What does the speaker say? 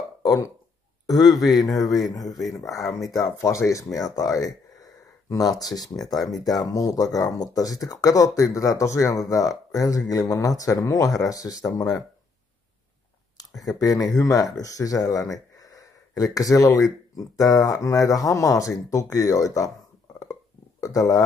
On hyvin, hyvin, hyvin vähän mitään fasismia tai natsismia tai mitään muutakaan, mutta sitten kun katsottiin tätä tosiaan tätä Helsinki ilman natseja, niin mulla heräsi siis tämmönen ehkä pieni hymähdys sisälläni. Eli siellä oli näitä Hamasin tukijoita tällä.